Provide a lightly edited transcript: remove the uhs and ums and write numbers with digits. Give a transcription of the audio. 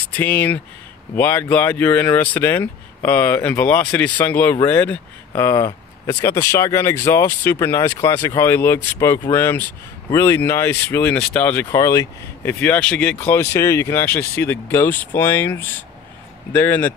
16 Wide Glide you're interested in Velocity Sunglow Red. It's got the shotgun exhaust, super nice classic Harley look, spoke rims, really nice, really nostalgic Harley. If you actually get close here, you can actually see the ghost flames there in the